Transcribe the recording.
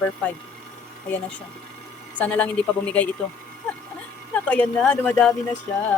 5. Ayan na siya. Sana lang hindi pa bumigay ito. Naku, ayan na, dumadami na siya.